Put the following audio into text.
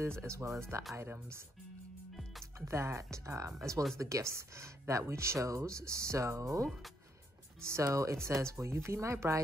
As well as the items that, as well as the gifts that we chose. So it says, "Will you be my bride?"